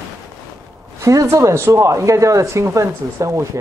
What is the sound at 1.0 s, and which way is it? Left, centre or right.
Speech, right.